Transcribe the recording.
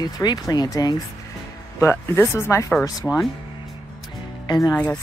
Three plantings, but this was my first one. And then I got